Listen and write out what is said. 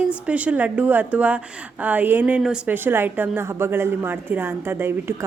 Special laddu ಅಥವಾ ಏನೇನು special ಐಟಮ್ನ ಹಬ್ಬಗಳಲ್ಲಿ ಮಾಡ್ತೀರಾ ಅಂತ ದಯವಿಟ್ಟು.